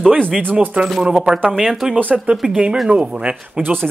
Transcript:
Dois vídeos mostrando meu novo apartamento e meu setup gamer novo, né? Muitos de vocês